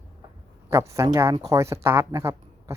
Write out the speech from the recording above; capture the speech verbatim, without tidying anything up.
กับสัญญาณคอยสตาร์ทนะครับ